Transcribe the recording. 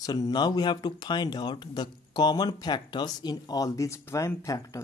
So now we have to find out the common factors in all these prime factors.